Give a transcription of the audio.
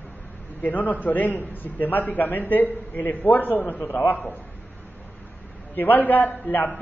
Y que no nos choreen sistemáticamente el esfuerzo de nuestro trabajo. Que valga la